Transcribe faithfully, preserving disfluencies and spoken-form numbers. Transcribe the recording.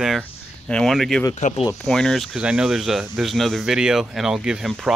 There. And I wanted to give a couple of pointers because I know there's a there's another video, and I'll give him props.